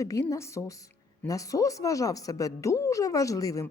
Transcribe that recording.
Собі насос. Насос вважав себе дуже важливим.